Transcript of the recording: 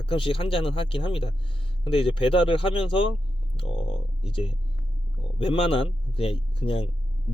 가끔씩 한 잔은 하긴 합니다. 근데 이제 배달을 하면서 이제 웬만한 그냥.